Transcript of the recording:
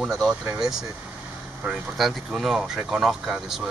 Una, dos, tres veces, pero lo importante es que uno reconozca de su